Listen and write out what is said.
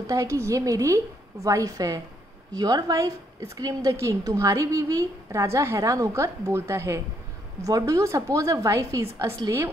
है कि ये मेरी वाइफ है। Your wife, screamed the king. तुम्हारी बीवी? राजा हैरान होकर बोलता है। What do you suppose a wife is, a slave?